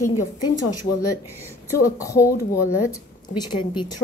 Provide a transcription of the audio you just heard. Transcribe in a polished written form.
Your Fintoch wallet to a cold wallet, which can be